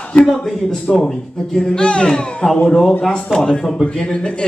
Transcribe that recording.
You love to hear the story again and again, how it all got started from beginning to end.